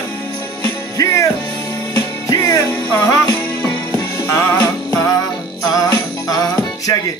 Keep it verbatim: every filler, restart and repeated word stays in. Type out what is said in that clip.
Yeah, yeah, uh-huh. Uh, uh, uh, uh. Check it.